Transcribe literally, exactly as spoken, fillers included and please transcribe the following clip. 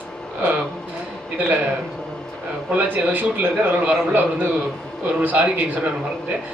இதில் பொள்ளாச்சி ஏதோ ஷூட்டில் இருக்கார், அதனால் வர முடியல. அவர் வந்து ஒரு சாரி கேட்க சொன்னார், மறந்துட்டேன்.